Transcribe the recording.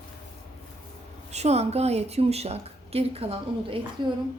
Şu an gayet yumuşak. Geri kalan unu da ekliyorum.